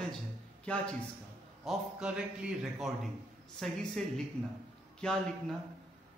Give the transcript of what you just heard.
है क्या चीज़ का? Of correctly recording, सही से लिखना। क्या लिखना?